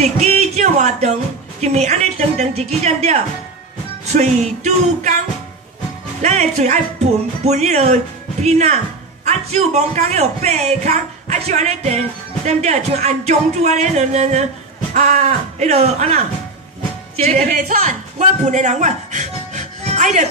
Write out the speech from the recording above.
一支手偌长，一暝按呢长长一支，对毋对？喙拄工，咱的喙爱喷喷彼个片仔，啊手摸工彼个八个空，啊手按呢提，对毋对？像按中指按呢，啊，彼个按怎？一个皮皮喘。我喷的人，我，啊，彼个。